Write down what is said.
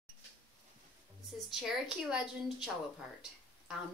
This is Cherokee Legend Cello Part.